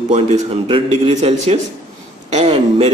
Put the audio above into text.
Point is 100 degree Celsius and.